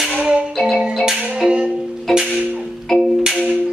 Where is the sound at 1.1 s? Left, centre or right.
Centre.